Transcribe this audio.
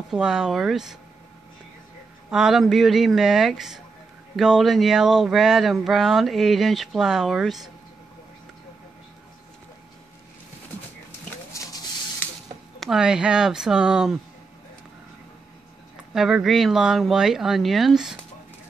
Flowers. Autumn Beauty Mix, golden yellow, red, and brown 8-inch flowers. I have some evergreen long white onions.